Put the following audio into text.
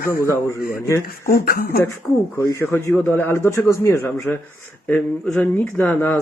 Znowu założyła, nie? W kółko. I tak w kółko i się chodziło dole, ale do czego zmierzam, że nikt na